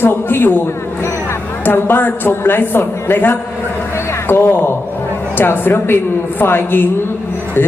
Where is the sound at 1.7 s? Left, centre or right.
Left.